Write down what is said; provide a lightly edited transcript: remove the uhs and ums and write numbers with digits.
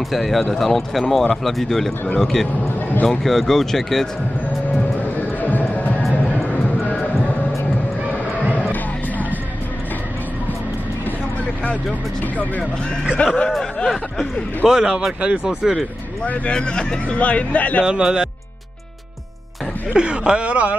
تاعي هذا تاع l'entraînement راه في la vidéo اللي قبل، OK، donc go check it. نقول لك حاجة ما تشد الكاميرا. قولها برك، خليني censurer. الله ينعل. الله ينعل. لا لا لا، هيا روح.